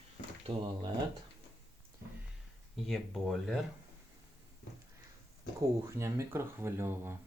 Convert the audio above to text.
Туалет. Є бойлер. Кухня, мікрохвильова.